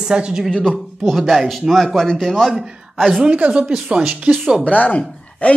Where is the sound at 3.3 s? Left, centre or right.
Right.